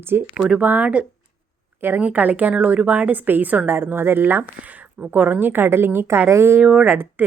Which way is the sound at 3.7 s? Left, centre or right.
Right.